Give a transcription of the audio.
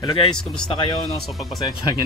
Hello guys, kumusta kayo, no? So pagpasensya niyo.